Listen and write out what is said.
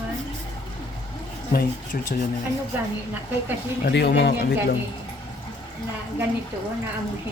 May short sa dyan. Ano gani na kay kasi Adi, o mga ganyan kabit lang. Gani, na ganito na amo.